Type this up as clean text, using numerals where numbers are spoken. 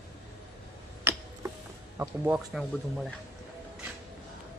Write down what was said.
આખું બોક્સ ને એવું બધું મળે.